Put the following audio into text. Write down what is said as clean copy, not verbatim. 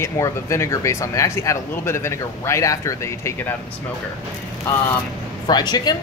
It more of a vinegar base on. They actually add a little bit of vinegar right after they take it out of the smoker. Fried chicken.